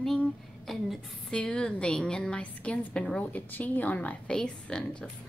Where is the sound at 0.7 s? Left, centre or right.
Centre.